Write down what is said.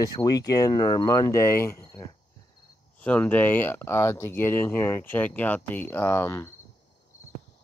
This weekend or Monday or someday I have to get in here and check out the.